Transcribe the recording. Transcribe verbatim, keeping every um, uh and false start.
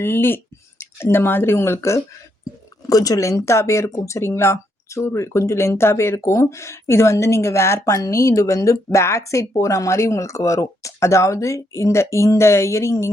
Fully இந்த மாதிரி உங்களுக்கு கொஞ்சம் லென்த்தாகவே இருக்கும், சரிங்களா? ஸோ கொஞ்சம் லென்த்தாகவே இருக்கும். இது வந்து நீங்கள் வேர் பண்ணி இது வந்து பேக் சைட் போகிற மாதிரி உங்களுக்கு வரும். அதாவது இந்த இந்த இயரிங்.